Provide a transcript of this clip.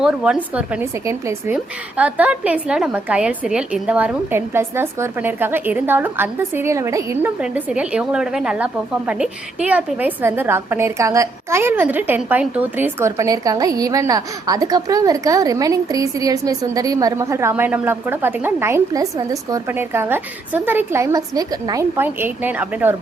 41 score பண்ணி second பிளேஸ்லையும், third பிளேஸில் நம்ம கயல் சீரியல் இந்த வாரமும் 10+ தான் ஸ்கோர் பண்ணியிருக்காங்க. இருந்தாலும் அந்த சீரியலை விட இன்னும் ரெண்டு சீரியல் இவங்கள விடவே நல்லா பெர்ஃபார்ம் பண்ணி டிஆர்பி வைஸ் வந்து ராக் பண்ணியிருக்காங்க. கயல் வந்துட்டு 10.23 ஸ்கோர் பண்ணியிருக்காங்க. ஈவன் அதுக்கப்புறம் இருக்க ரிமைனிங் த்ரீ சீரியல்ஸுமே சுந்தரி, மருமகள், ராமாயணம்லாம் கூட பார்த்தீங்கன்னா 9+ வந்து ஸ்கோர் பண்ணியிருக்காங்க. சுந்தரி கிளைமேக்ஸ் வீக் 9.89 அப்படின்ற ஒரு